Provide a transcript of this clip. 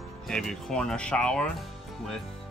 You have your corner shower with